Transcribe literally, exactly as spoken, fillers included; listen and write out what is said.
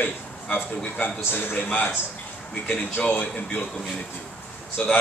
After we come to celebrate Mass, we can enjoy and build community. So that.